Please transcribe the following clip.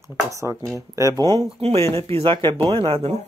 A paçoquinha. É bom comer, né? Pisar que é bom é nada, né?